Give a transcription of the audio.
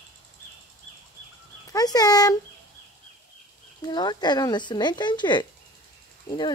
Hi, Sam. You like that on the cement, don't you? You're doing